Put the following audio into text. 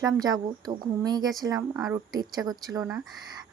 যাবো, তো ঘুমিয়ে গেছিলাম আর উঠতে ইচ্ছা করছিল না।